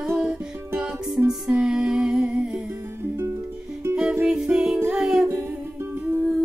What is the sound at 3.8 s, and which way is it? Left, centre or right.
Music, right.